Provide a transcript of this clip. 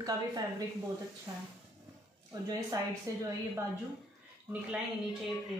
का भी फैब्रिक बहुत अच्छा है। और जो है साइड से जो है ये बाजू निकलाएंगे नीचे ये प्रिंट।